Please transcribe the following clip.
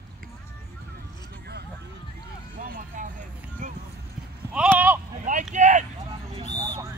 Oh, I like it!